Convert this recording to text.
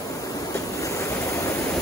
(no speech)